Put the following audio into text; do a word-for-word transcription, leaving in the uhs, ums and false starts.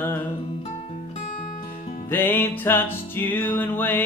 They've touched you in ways.